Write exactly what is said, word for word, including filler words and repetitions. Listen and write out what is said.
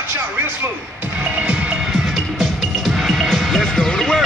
Cha, real smooth. Let's go to work.